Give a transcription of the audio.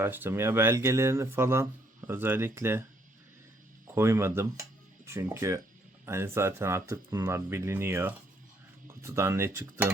Açtım ya, belgelerini falan özellikle koymadım. Çünkü hani zaten artık bunlar biliniyor. Kutudan ne çıktığını.